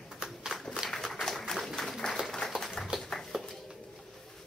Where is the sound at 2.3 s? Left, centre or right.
Centre.